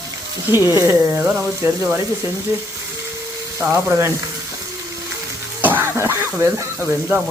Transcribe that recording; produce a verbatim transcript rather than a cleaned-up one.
ஏதோ நமக்கு தெரிஞ்ச வரைக்கும் செஞ்சு சாப்பிட வேண்டிய. வெ வெந்தால்.